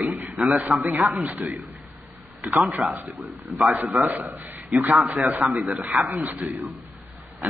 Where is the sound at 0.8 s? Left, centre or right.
Right.